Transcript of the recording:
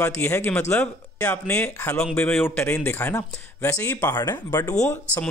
बात यह है कि मतलब आपने हालोंग बे में जो टेरेन देखा है ना, वैसे ही पहाड़ है, बट वो समुद्र।